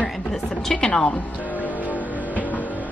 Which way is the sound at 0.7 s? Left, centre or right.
Centre.